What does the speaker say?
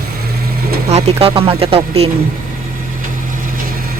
พระอาทิตย์ก็กำลังจะตกดิน